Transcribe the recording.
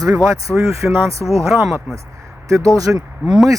Развивать свою фінансову грамотность. Ти должен.